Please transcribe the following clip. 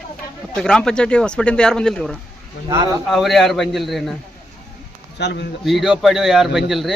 ಮತ್ತು ಗ್ರಾಮ ಪಂಚಾಯತಿ ಹೊಸಪೇಟೆಯಿಂದ ಯಾರು ಬಂದಿಲ್ಲ ರೀ ಅವರು? ಅವ್ರು ಯಾರು ಬಂದಿಲ್ರಿ. ವಿಡಿಯೋ ಪಡಿಯೋ ಯಾರು ಬಂದಿಲ್ರಿ.